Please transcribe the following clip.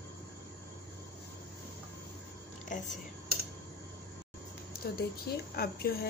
ऐसे। तो देखिए अब जो है।